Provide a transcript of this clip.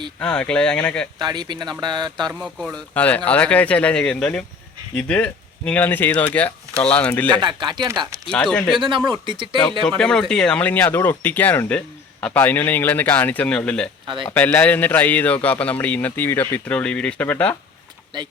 ആ ക്ലേ അങ്ങനെയൊക്കെ. തടി, പിന്നെ നമ്മുടെ തെർമോക്കോള്. അതെ, അതൊക്കെ വെച്ചെല്ലാം ചെയ്യും. എന്തായാലും ഇത് നിങ്ങളൊന്ന് ചെയ്ത് നോക്കിയാൽ കൊള്ളാന്നുണ്ടല്ലേ? കണ്ടാ, കാറ്റ് കണ്ട ഈ കാറ്റുണ്ട്. തൊപ്പിയൊന്നും നമ്മൾ ഒട്ടിച്ചിട്ടേ ഇല്ല. തൊപ്പി നമ്മൾ ഒട്ടിക്കുക, നമ്മളിനി അതോട് ഒട്ടിക്കാനുണ്ട്. അപ്പൊ അതിന് മുന്നേ നിങ്ങളൊന്ന് കാണിച്ചെന്നേ ഉള്ളൂ. അതെ. അപ്പൊ എല്ലാവരും ഒന്ന് ട്രൈ ചെയ്ത് നോക്കുക. അപ്പൊ നമ്മുടെ ഇന്നത്തെ ഈ വീഡിയോ അപ്പൊ ഇത്രേ ഉള്ളൂ. ഈ വീഡിയോ ഇഷ്ടപ്പെട്ടാ ലൈക്ക്.